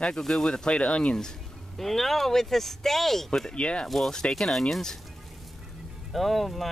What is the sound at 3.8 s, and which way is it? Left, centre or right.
Speech, centre.